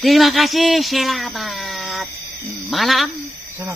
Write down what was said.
Terima kasih, selamat malam.